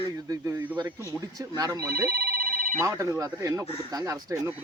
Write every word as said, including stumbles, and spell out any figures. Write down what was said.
இது இது இது வரைக்கும் முடிச்சு மேடம் வந்து மாவட்ட நிர்வாகத்திட்ட என்ன கொடுத்துருக்காங்க, அரசுட்ட என்ன.